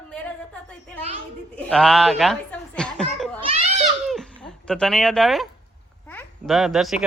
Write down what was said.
Marriage હતા તો તેડાવી લીધી હતી. હા કા? તો તને યાદ આવે દર્શિકા?